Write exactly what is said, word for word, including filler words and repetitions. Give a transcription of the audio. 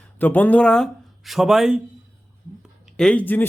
তো বন্ধুরা, সবাই এই জিনিস।